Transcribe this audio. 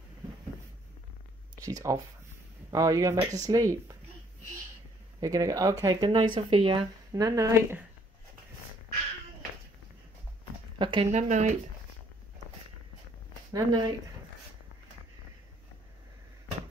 She's off. Oh, you're going back to sleep? You're gonna go, okay, good night, Sophia. Night night. Okay, night night. Night night.